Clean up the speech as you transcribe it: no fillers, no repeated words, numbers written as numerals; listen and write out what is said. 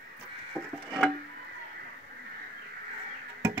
(no speech)